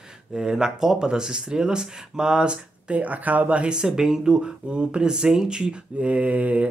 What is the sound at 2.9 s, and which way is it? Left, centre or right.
Speech, right.